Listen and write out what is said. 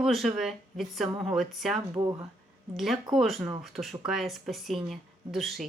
Живе від самого Отця Бога для кожного, хто шукає спасіння душі.